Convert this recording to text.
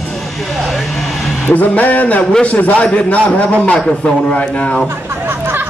Is a man that wishes I did not have a microphone right now.